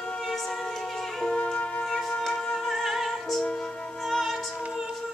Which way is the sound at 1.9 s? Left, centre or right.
Centre.